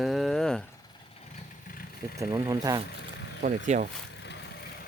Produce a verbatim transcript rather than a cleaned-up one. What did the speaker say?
อ เฮ็ดถนนหนทาง ก็ได้เที่ยว